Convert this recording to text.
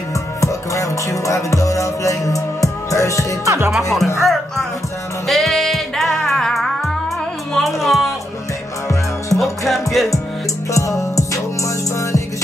Fuck around with you, I've been throwed off lately. Her shit. I dropped my phone in earth. Hey, down, one, one. Okay, yeah. So much fun, niggas.